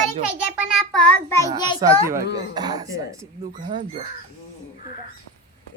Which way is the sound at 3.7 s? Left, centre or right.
Right.